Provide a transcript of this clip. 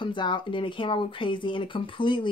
Comes out, and then it came out with Crazy, and it completely